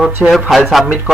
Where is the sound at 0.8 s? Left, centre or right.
Centre.